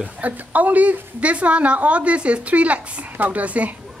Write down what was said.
Only this one, all this is 3 lakhs, Doctor Singh.